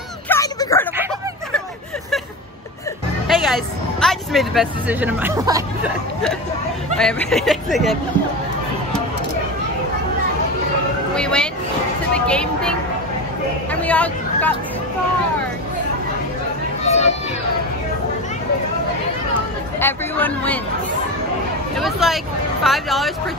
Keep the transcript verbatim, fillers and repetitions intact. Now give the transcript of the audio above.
Kind of incredible. Hey guys, I just made the best decision in my life. I am again. We went to the game thing and we all got stars. So cute. Everyone wins. It was like five dollars per